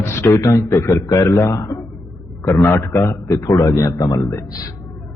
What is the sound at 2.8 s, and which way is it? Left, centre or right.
A man's voice, left.